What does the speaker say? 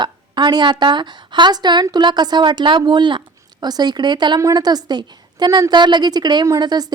आणि आता हा स्टंट तुला कसा वाटला बोल ना, असं इकडे त्याला म्हणत असते. त्यानंतर लगेच इकडे म्हणत असते.